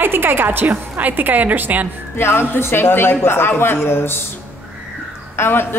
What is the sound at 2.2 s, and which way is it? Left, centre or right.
A woman's voice, left.